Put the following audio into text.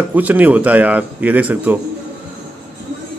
कुछ नहीं होता यार, ये देख सकते हो।